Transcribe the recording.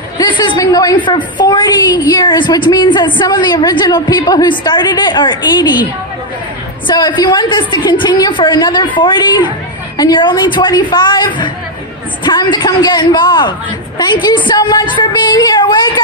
This has been going for 40 years, which means that some of the original people who started it are 80. So if you want this to continue for another 40 and you're only 25, it's time to come get involved. Thank you so much for being here. Wake